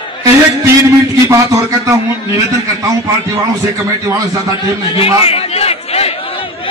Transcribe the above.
एक 3 मिनट की बात और करता हूँ, निवेदन करता हूँ पार्टी वालों से, कमेटी वालों से, ज्यादा टाइम नहीं दूंगा।